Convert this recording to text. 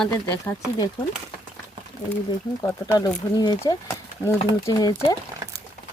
আমাদের দেখাচ্ছি, দেখুন, এই যে দেখুন কতটা লোভনীয় হয়েছে, মুচমুচে হয়েছে।